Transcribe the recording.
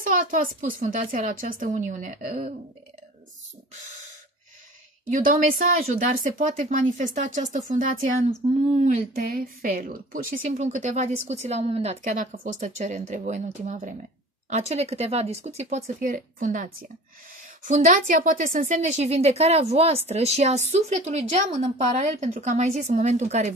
Sau a spus fundația la această uniune? Eu dau mesajul, dar se poate manifesta această fundație în multe feluri. Pur și simplu în câteva discuții la un moment dat, chiar dacă a fost tăcere între voi în ultima vreme. Acele câteva discuții pot să fie fundația. Fundația poate să însemne și vindecarea voastră și a sufletului geamăn în paralel, pentru că am mai zis, în momentul în care